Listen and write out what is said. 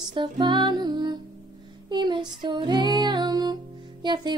Στα πάνω μου, είμαι ιστορία μου για.